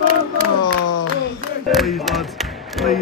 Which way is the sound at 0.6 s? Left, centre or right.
Left.